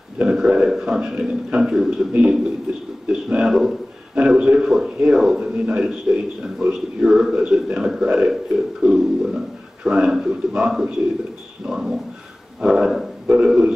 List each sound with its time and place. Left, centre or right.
0.2 s a man's voice: centre
3.4 s a man's voice: centre
8.8 s music: centre
9.8 s a man's voice: centre